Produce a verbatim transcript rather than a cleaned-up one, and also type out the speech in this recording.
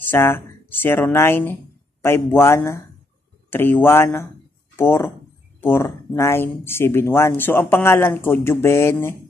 Sa zero nine five one three one four four nine seven one. So ang pangalan ko, Juben.